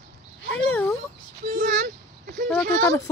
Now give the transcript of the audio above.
Hello. Mum, I can Look, I got a